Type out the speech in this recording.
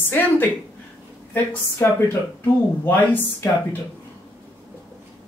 Same thing, X capital to Y's capital.